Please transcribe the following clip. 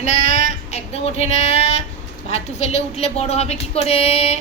না, একদম ওঠে না। ভাতু ফেলে উঠলে বড় হবে কি করে?